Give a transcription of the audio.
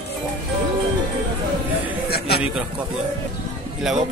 Y el microscopio. Y la GoPro.